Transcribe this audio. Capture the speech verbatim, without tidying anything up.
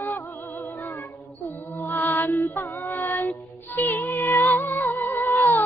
万般休。